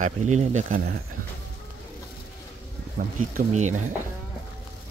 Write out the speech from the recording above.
ายไปเรื่อยๆเลยกันนะฮะ น้ำพริกก็มีนะฮะ